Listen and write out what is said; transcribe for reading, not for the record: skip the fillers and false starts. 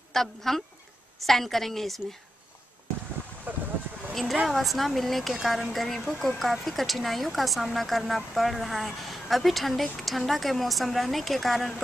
तब हम साइन करेंगे इसमें। इंदिरा आवास न मिलने के कारण गरीबों को काफ़ी कठिनाइयों का सामना करना पड़ रहा है। अभी ठंडा के मौसम रहने के कारण।